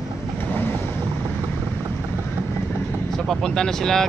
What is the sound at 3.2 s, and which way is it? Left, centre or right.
Vehicle, centre.